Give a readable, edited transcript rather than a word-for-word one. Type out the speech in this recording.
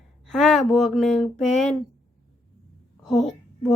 5บวก1เป็น6บว